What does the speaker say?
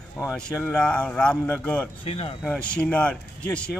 શેલ્લા, રામનગર, શિનાળ જે.